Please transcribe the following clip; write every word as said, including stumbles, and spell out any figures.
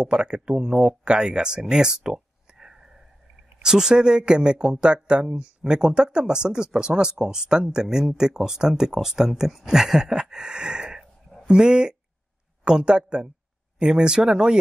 Para que tú no caigas en esto. Sucede que me contactan, me contactan bastantes personas constantemente, constante, constante. Me contactan y me mencionan, oye,